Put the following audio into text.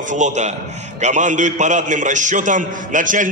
Флота. Командует парадным расчетом начальник.